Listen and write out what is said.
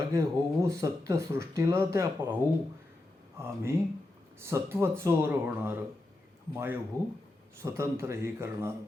जागे होऊ, सत्यसृष्टीला त्या पाहू. आम्ही सत्वचोर होणार, मायभू स्वतंत्र ही करणार.